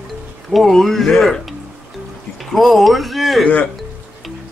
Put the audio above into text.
お、おいしい。お、おいしい。ね。